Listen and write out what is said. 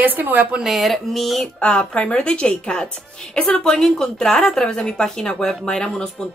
Es que me voy a poner mi primer de JCat. Este lo pueden encontrar a través de mi página web mayramunoz.